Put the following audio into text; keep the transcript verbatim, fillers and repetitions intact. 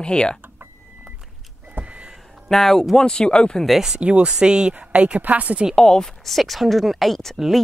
Here. Now, once you open this, you will see a capacity of six hundred and eight litres.